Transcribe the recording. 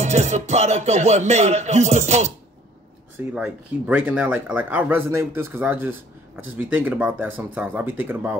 Just a product of what made used to post. See, like, he breaking down, like I resonate with this because I just be thinking about that sometimes. I be thinking about